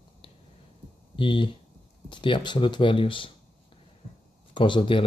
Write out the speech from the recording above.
E to the absolute values, of course, of the